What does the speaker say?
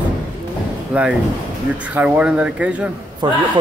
Like, you hard work and dedication. For